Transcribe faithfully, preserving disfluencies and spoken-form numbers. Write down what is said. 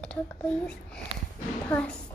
TikTok, please. Plus.